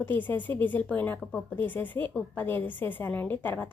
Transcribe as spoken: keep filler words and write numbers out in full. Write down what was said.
తీసేసి విజిల్ పోయినాక పప్పు తీసేసి ఉప్పు అది వేసేసానండి. తర్వాత.